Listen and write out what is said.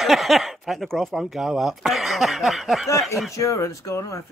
Pantograph won't go up. That insurance gone. I have to